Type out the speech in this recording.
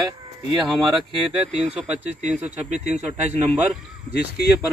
ये हमारा खेत है 325, 326, 328 नंबर, जिसकी ये।